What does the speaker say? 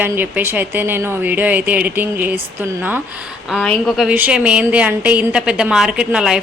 అని చెప్పేసి అయితే నేను వీడియో అయితే ఎడిటింగ్ చేస్తున్నా. ఇంకొక విషయం ఏంది అంటే ఇంత పెద్ద మార్కెట్ నా లైఫ్.